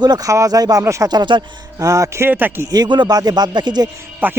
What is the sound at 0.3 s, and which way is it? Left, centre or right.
Speech, right.